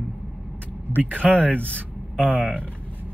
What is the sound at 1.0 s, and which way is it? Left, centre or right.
Speech, right.